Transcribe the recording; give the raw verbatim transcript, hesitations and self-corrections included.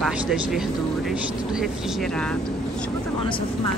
Parte das verduras, tudo refrigerado. Deixa eu botar a mão nessa fumaça.